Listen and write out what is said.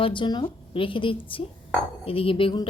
জন্য রেখে দিচ্ছি। এদিকে বেগুনটা।